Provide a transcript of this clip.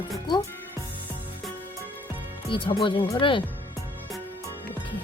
주고 이 접어준 거를 이렇게.